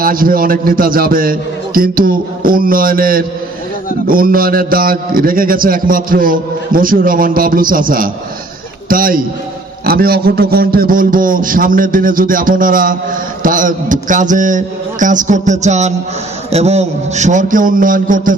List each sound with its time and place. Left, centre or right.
0.0 s a man's voice: right